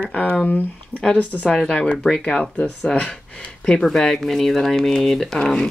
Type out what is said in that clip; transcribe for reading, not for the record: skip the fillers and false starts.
I just decided I would break out this paper bag mini that I made.